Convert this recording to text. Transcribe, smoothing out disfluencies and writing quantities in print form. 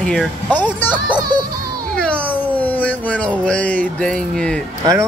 Here. Oh no! No, it went away, dang it. I don't